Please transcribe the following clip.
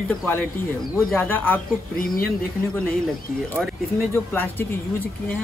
Quality है वो ज़्यादा आपको प्रीमियम देखने को नहीं लगती है। और इसमें जो प्लास्टिक यूज किए हैं।